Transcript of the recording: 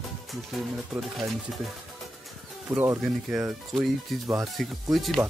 जैसे मैंने पूरा दिखाया नीचे पे, पूरा ऑर्गेनिक है, कोई चीज़ बाहर से।